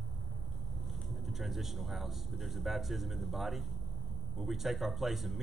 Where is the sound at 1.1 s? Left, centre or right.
Centre.